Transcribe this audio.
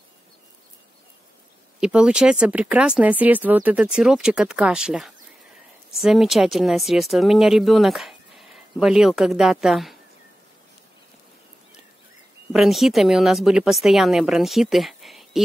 И получается прекрасное средство, вот этот сиропчик от кашля. Замечательное средство. У меня ребенок болел когда-то бронхитами, у нас были постоянные бронхиты. И